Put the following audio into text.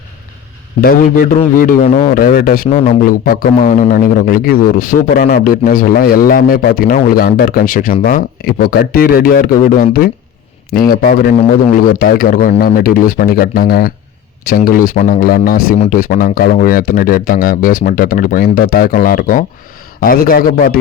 Double bedroom வீடு வேணும், railway ஸ்டேஷனும் நம்மளுக்கு பக்கமாக வேணும்னு நினைக்கிறவங்களுக்கு இது ஒரு சூப்பரான அப்டேட்னே சொல்லலாம். எல்லாமே பார்த்தீங்கன்னா உங்களுக்கு அண்டர் கன்ஸ்ட்ரக்ஷன் தான். இப்போ கட்டி ரெடியாக இருக்க வீடு வந்து நீங்கள் பார்க்குறீங்கும் போது உங்களுக்கு ஒரு தயக்கம் இருக்கும். என்ன மெட்டீரியல் யூஸ் பண்ணி கட்டினாங்க, செங்கல் யூஸ் பண்ணாங்களா, என்ன சிமெண்ட் யூஸ் பண்ணாங்க, காலங்குழி எத்தனை அடி எடுத்தாங்க, பேஸ்மெண்ட் எத்தனை அடி பண்ணாங்க, இந்த தயக்கம்லாம் இருக்கும். அதுக்காக பார்த்தீங்கன்னா.